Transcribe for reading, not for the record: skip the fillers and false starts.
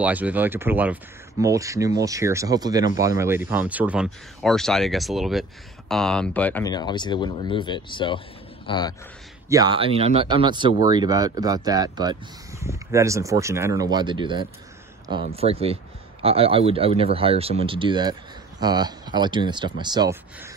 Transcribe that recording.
They like to put a lot of mulch, new mulch here, so hopefully they don't bother my lady palm. It's sort of on our side, I guess, a little bit. But I mean, obviously they wouldn't remove it. So yeah, I mean, I'm not so worried about that, but that is unfortunate. I don't know why they do that. Frankly, I would never hire someone to do that. I like doing this stuff myself.